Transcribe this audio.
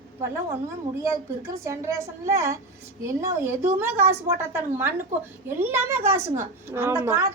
இப்போல்லாம் ஒன்றுமே முடியாது. இப்போ இருக்கிற ஜென்ரேஷனில் என்ன எதுவுமே காசு போட்டால் தானுங்க. மண்ணுக்கும் எல்லாமே காசுங்க. அந்த.